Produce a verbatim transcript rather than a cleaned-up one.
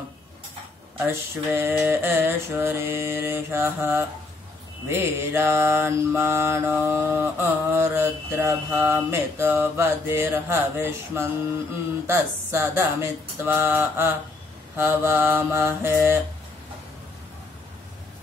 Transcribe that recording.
अश्वेषु रीरिषः वीरान्मानो रुद्रभामितो वदिर्हविष्मन्तः सदमित्वा हवामहे।